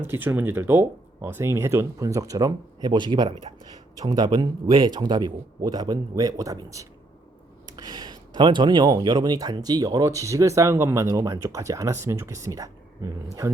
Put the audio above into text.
기출문제들도 선생님이 해둔 분석처럼 해보시기 바랍니다. 정답은 왜 정답이고 오답은 왜 오답인지. 다만 저는요, 여러분이 단지 여러 지식을 쌓은 것만으로 만족하지 않았으면 좋겠습니다.